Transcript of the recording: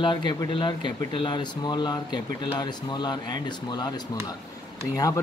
R capital R, capital R small r, capital R small r and small r small r। तो यहाँ पर।